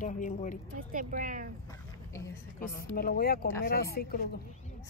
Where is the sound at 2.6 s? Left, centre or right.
Left.